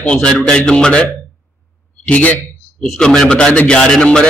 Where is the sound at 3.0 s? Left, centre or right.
Centre.